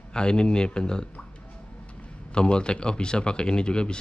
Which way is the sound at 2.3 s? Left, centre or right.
Left.